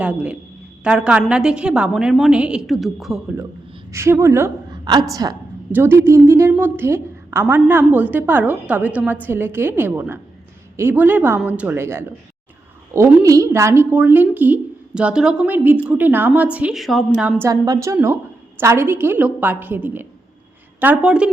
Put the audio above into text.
লাগলেন। তার কান্না দেখে বামনের মনে একটু দুঃখ হলো। সে বলল, আচ্ছা, যদি 3 দিনের মধ্যে আমার নাম বলতে পারো তবে তোমার ছেলেকে নেব না। এই বলে বামন চলে গেল। অমনি রানী করলেন কি, যত রকমের বিদঘুটে নাম আছে সব নাম জানবার জন্য চারিদিকে লোক পাঠিয়ে দিলেন। তারপর দিন।